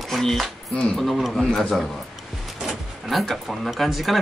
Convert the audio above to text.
ここにこんなものがあるんですけど、なんかこんな感じかな。